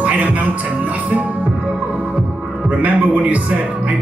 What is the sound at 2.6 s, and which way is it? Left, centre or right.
A man's voice, right.